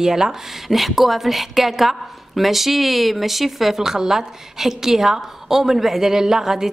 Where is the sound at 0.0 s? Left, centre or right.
Centre.